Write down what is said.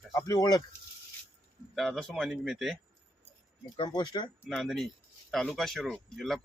आपली ओळख? दादासो माणिक मेते. मुक्काम पोस्ट? नांदणी, तालुका शिरूर, जिल्हा.